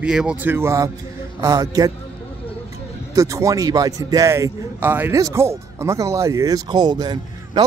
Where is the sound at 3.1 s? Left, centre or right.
Centre.